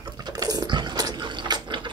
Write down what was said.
(no speech)